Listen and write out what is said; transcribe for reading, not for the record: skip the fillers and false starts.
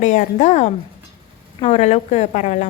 இருந்தால் ஓரளவுக்கு பரவாயில்ல.